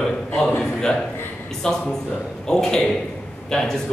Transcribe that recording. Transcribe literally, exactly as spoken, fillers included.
All of you feel that? It sounds smoother. Okay. Then I just go.